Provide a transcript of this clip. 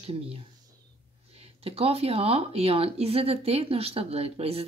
Të mirë. Te kafja A janë 28 në 70, pra.